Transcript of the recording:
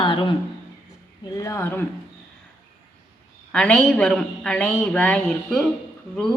எல்லாரும், எல்லாரும். அனைவரும், அனைவ இருக்கு, ரு.